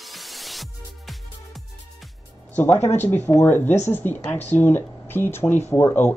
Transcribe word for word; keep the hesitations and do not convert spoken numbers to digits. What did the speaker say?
So like I mentioned before, this is the Accsoon P twenty-four oh